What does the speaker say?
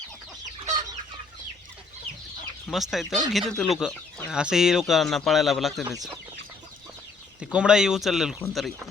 मस्त आहे तर घेते ते लोक. असंही लोकांना पळायला लागतं त्याच. ते कोंबडाही उचललेलं कोणतरी.